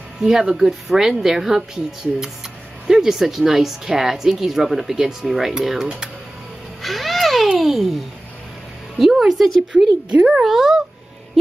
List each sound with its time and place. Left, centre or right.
0.2 s speech: centre
2.9 s speech: centre
6.8 s a sound: centre
8.9 s a woman's voice: centre
10.0 s a child's voice: right
10.4 s speech: centre